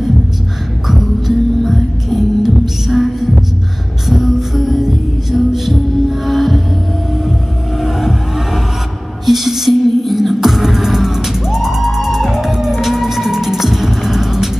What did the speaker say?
Cold in my kingdom size, fell for these ocean eyes. You should see me in a crowd. I know there's nothing to.